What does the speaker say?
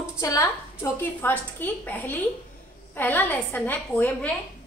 चला, जो कि फर्स्ट की पहला लेसन है, पोएम है।